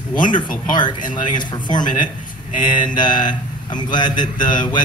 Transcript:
Wonderful park and letting us perform in it. And I'm glad that the weather.